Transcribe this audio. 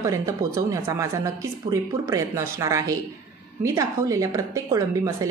पर्यंत पोहोचवण्याचा माझा नक्कीच पुरेपूर प्रयत्न असणार आहे. मी दाखवलेल्या प्रत्येक कोळंबी मसाल्याची.